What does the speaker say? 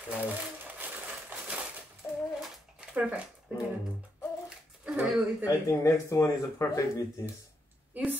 Like, Perfect. I will eat it. I think next one is perfect with this. You.